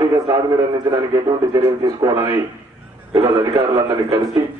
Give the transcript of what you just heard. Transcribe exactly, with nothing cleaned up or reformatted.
సాగునీరు అందించడానికి ఎటువంటి చర్యలు తీసుకోవాలని ఈరోజు అధికారులందరినీ కలిసి.